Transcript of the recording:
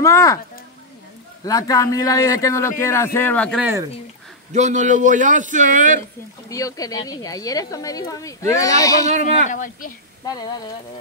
La Camila dice que no lo quiere hacer, va a creer. Yo no lo voy a hacer. Vio que le dije. Ayer eso me dijo a mí. Dígale algo, Norma. Dale, dale, dale.